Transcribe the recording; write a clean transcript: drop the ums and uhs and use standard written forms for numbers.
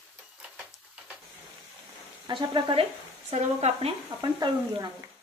अशा प्रकारे सर्व कापण्या आपण तळून घेणार आहोत.